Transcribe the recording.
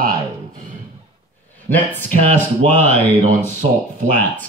Nets cast wide on salt flats.